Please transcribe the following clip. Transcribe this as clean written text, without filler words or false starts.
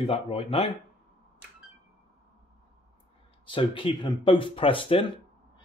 Do that right now. So keeping them both pressed in.